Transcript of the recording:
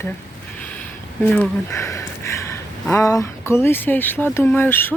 От. А колись я йшла, думаю, що